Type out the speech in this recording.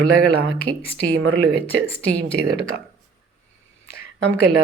ഉരുളകളാക്കി സ്റ്റീമറിൽ വെച്ച് സ്റ്റീം ചെയ്തെടുക്കാം. നമുക്കെല്ലാ.